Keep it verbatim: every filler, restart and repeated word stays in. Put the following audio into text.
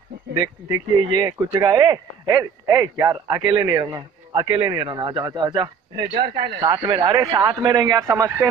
देख देखिए ये कुछ जगह, ए ए ए यार अकेले नहीं रहना, अकेले नहीं रहना, आजा आजा आजा, साथ में, अरे साथ में रहेंगे यार, समझते।